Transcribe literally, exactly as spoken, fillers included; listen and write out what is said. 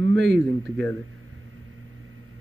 Amazing together.